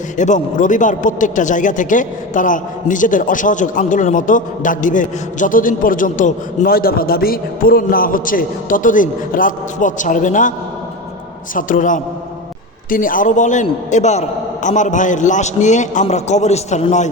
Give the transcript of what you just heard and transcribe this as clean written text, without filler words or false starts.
এবং রবিবার প্রত্যেকটা জায়গা থেকে তারা নিজেদের অসহযোগ আন্দোলনের মতো ডাক দিবে। যতদিন পর্যন্ত ৯ দফা দাবি পূরণ না হচ্ছে ততদিন রাজপথ ছাড়বে না ছাত্ররা। তিনি আরও বলেন, এবার আমার ভাইয়ের লাশ নিয়ে আমরা কবরস্থানে নয়।